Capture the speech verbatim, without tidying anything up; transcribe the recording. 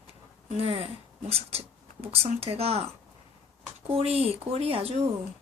오늘 목 상태, 목 상태가 꼬리, 꼬리 아주.